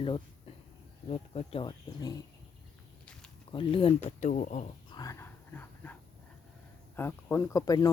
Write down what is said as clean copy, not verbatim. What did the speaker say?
รถก็จอดอยู่นี่ ก็เลื่อนประตูออกนะ คนก็ไปนอน